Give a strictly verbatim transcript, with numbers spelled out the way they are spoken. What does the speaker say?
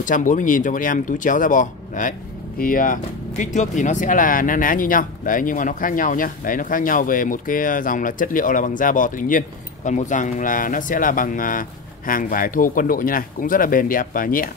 Một trăm bốn mươi nghìn cho một em túi chéo da bò. Đấy, thì uh, kích thước thì nó sẽ là na ná như nhau. Đấy, nhưng mà nó khác nhau nhá. Đấy, nó khác nhau về một cái dòng là chất liệu là bằng da bò tự nhiên, còn một dòng là nó sẽ là bằng uh, hàng vải thô quân đội như này, cũng rất là bền đẹp và nhẹ.